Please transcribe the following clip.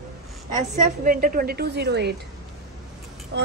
SF winter 2208।